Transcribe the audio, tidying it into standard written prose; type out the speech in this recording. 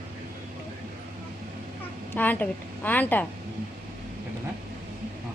ఆంట పెట్టు ఆంట. పెట్టనా?